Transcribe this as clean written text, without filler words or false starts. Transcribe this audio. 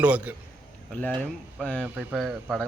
വാക്ക്. എല്ലാവരും ഇപ്പം പടം.